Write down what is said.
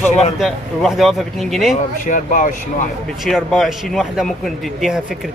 الواحدة واقفة ب 2 جنيه. بتشيل 24 واحدة. بتشيل 24 واحدة. ممكن تديها فكرة.